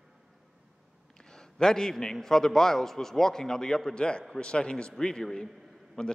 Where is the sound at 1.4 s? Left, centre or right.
Centre.